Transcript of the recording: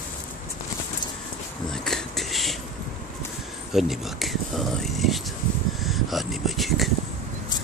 Tak, ukaž. Hodný bok. A vidíš to. Hodný boček.